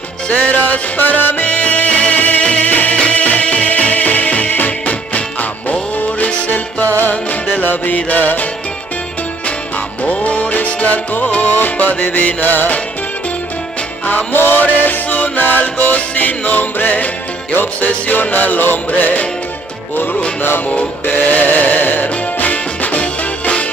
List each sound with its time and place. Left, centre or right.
0.4 s music: left
10.0 s music: left
14.3 s music: left
20.4 s music: left